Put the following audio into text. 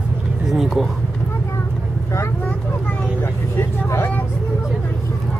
Znikło.